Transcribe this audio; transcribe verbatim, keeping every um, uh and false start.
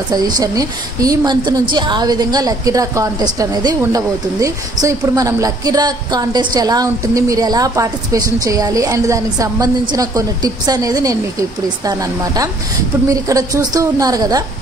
సజెషన్ని. ఈ మంత్ నుంచి ఆ విధంగా lucky draw contest అనేది ఉండబోతుంది. సో ఇప్పుడు మనం lucky draw contest ఎలా ఉంటుంది, మీరు ఎలా పార్టిసిపేషన్ చేయాలి అండ్ దానికి సంబంధించిన కొన్ని టిప్స్ అనేది నేను మీకు ఇప్పుడు ఇస్తాను అనమాట. ఇప్పుడు మీరు ఇక్కడ చూస్తూ ఉన్నారు కదా.